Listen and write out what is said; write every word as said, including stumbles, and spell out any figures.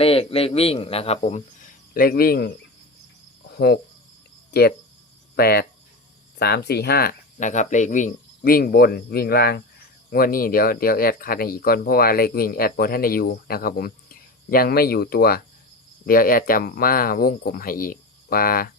เลขเลขวิ่งนะครับผม เลขวิ่ง หก เจ็ด แปด สามสี่ห้านะครับ เลขวิ่งวิ่งบนวิ่งล่างงวดนี้เดี๋ยวเดี๋ยวแอดคัดให้อีกก่อนเพราะว่าเลขวิ่งแอดบนท่านได้อยู่นะครับผม ยังไม่อยู่ตัว เดี๋ยวแอดจะมาวงกลมให้อีกว่า